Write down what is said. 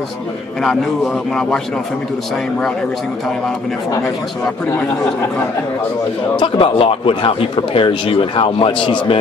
And I knew when I watched it on film, he threw the same route every single time he lined up in that formation. So I pretty much knew it was going to come. Talk about Lockwood, how he prepares you and how much he's meant.